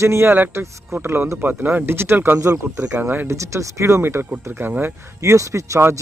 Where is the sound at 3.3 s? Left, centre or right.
Right.